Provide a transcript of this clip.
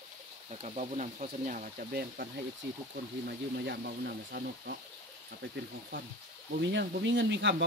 ແລ້ວກໍບ່າວບຸນນຳຂໍສັນຍາວ່າຈະແບ່ງປັນໃຫ້ FC ທຸກຄົນທີ່ມາຢ້ຽມມາຢາມບ່າວບຸນນຳ ແລະ ສາວນົກເນາະ ເອົາໄປເປັນຂອງຂວັນ. ບໍ່ມີຫຍັງ ບໍ່ມີເງິນມີຄຳ ບ່າ